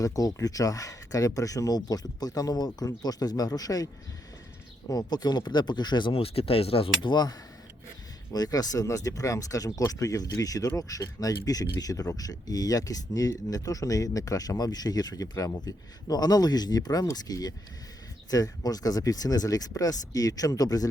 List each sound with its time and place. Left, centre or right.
0.0 s speech: left
4.9 s speech: left
8.3 s speech: left